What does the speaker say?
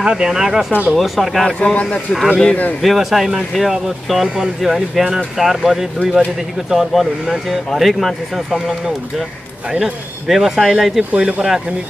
ध्यान आकर्षण हो सरकारको। हामी व्यवसायी मान्छे, अब चहलपहल जे भयो भने बिहान 4 बजे 2 बजेदेखिको चहलपहल हुने मान्छे हरेक मान्छेसँग संलग्न हुन्छ हैन। व्यवसायलाई चाहिँ पहिलो प्राथमिक।